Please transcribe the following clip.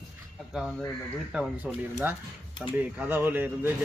அக்கா வந்து இந்த வீட்டை வந்து சொல்லியிருந்தா, தம்பி கதவுல இருந்து.